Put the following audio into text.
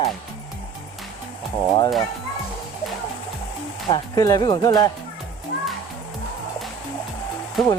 โอ้โห อ่ะขึ้นเลยพี่ขุนขึ้นเลย พี่ขุน。